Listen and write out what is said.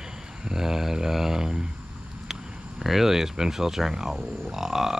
That really has been filtering a lot.